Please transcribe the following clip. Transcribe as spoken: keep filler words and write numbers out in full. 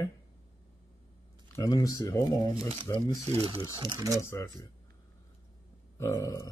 Now let me see. Hold on. Let's, let me see if there's something else I could. Uh.